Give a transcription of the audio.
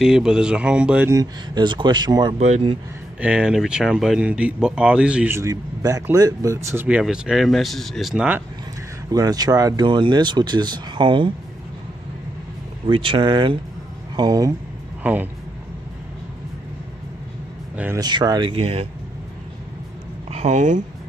But there's a home button, there's a question mark button, and a return button. All these are usually backlit, but since we have this error message, it's not. We're going to try doing this, which is home, return, home, home. And let's try it again. Home,